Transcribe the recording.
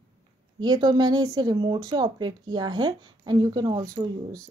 ये तो मैंने इसे रिमोट से ऑपरेट किया है and you can also use.